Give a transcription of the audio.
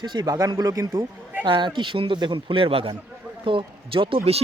সেই বাগানগুলো কিন্তু কি সুন্দর দেখুন ফুলের বাগান। তো যত বেশি।